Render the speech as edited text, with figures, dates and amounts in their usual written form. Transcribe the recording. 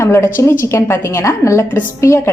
நம்மளோட chilli chicken பார்த்தீங்கன்னா நல்லா கிறிஸ்பியாக.